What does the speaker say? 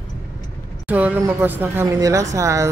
So, lumabas na kami nila sa.